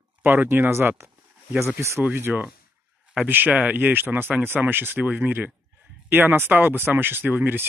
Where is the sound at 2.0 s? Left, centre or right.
Right.